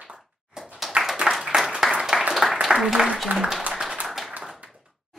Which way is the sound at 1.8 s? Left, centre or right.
Centre.